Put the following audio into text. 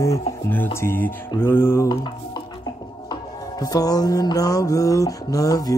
Infinity real. The falling I will love you.